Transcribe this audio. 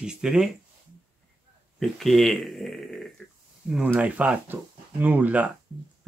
Esistere perché non hai fatto nulla.